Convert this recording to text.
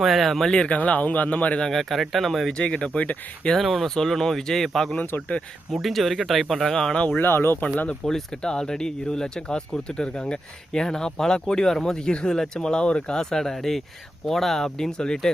மல்லி இருக்காங்களா, அவங்க அந்த மாதிரி தாங்க. கரெக்டாக நம்ம விஜய் கிட்ட போயிட்டு எதனா ஒன்று சொல்லணும், விஜயை பார்க்கணும்னு சொல்லிட்டு முடிஞ்ச வரைக்கும் ட்ரை பண்ணுறாங்க. ஆனால் உள்ளே அலோவ் பண்ணல. அந்த போலீஸ்கிட்ட ஆல்ரெடி 20 லட்சம் காசு கொடுத்துட்டு இருக்காங்க. ஏன்னா பல கோடி வரும்போது 20 லட்சமெல்லாம் ஒரு காசாடா டேய் போடா அப்படின்னு சொல்லிட்டு.